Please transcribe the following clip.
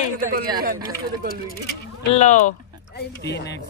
लो। 3 1।